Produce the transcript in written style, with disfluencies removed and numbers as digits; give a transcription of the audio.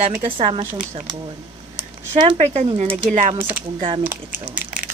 May kasama siyang sabon. Siyempre, kanina naghilamos ako gamit ito.